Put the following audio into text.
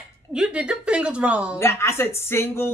You did the fingers wrong. I said single.